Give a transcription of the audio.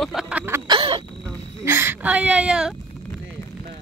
Ôi ơi.